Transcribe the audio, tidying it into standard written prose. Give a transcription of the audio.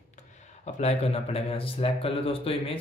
Apply करना पड़ेगा। यहाँ से सिलेक्ट कर लो दोस्तों इमेज।